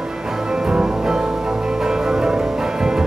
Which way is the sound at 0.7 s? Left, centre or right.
Centre.